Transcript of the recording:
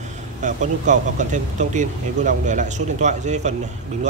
Có nhu cầu hoặc cần thêm thông tin thì vui lòng để lại số điện thoại dưới phần bình luận.